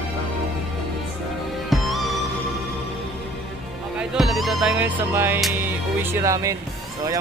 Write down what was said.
Mga idol, nandito tayo ngayon sa may Oishi Ramen. So ayan.